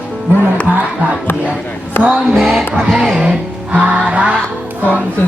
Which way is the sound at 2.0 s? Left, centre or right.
Right.